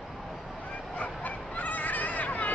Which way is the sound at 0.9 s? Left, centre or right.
Left.